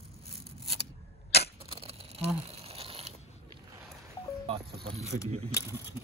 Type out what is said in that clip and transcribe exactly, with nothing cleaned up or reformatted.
Ah. Cazzo, porco Dio.